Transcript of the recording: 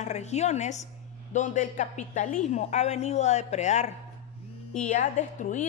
Regiones donde el capitalismo ha venido a depredar y ha destruido.